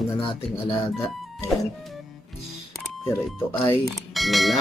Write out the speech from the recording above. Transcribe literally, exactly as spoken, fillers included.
Na nating alaga. Ayan. Pero ito ay lalaki.